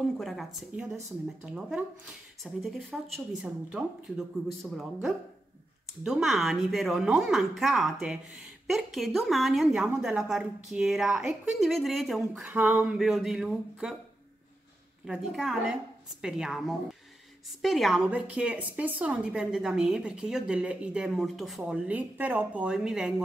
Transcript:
Comunque ragazze, io adesso mi metto all'opera. Sapete che faccio? Vi saluto, chiudo qui questo vlog. Domani però non mancate, perché domani andiamo dalla parrucchiera e quindi vedrete un cambio di look radicale, speriamo. Speriamo, perché spesso non dipende da me, perché io ho delle idee molto folli, però poi mi vengono